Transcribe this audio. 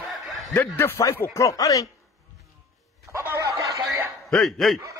Dede 5 o'clock. Aden. Hey, hey.